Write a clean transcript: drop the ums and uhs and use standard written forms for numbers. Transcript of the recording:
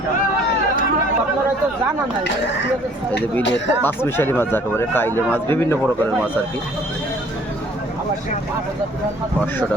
এই যে বিলের পাঁচমিশালি মাছ যাকে বলে, কাইলে মাছ, বিভিন্ন প্রকারের মাছ আর কি। 500 টাকা।